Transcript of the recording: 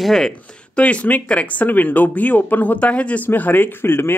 है। तो इसमें करेक्शन विंडो भी ओपन होता है, जिसमें हर एक फील्ड में।